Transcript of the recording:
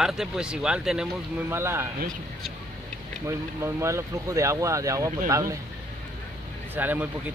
Aparte, pues igual tenemos muy malo flujo de agua potable. Sale muy poquito.